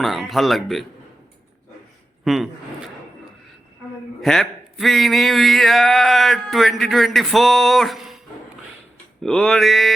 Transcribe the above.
না, ভাল লাগবে। Happy new year 2024। ওরে।